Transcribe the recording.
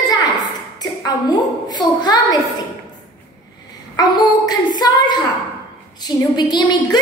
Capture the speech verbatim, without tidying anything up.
Apologized to Ammu for her mistakes. Ammu consoled her. Chinu became a good